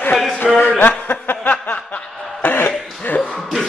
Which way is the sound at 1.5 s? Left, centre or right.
Left.